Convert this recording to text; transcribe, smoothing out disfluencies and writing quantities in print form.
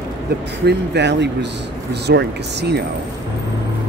The Primm Valley Resort and Casino.